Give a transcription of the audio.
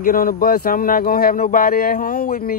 Get on the bus, I'm not gonna have nobody at home with me.